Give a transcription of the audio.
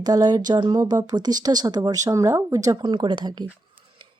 বিদ্যালয়ের জন্ম বা প্রতিষ্ঠা শতবর্ষ আমরা উদযাপন করে থাকি।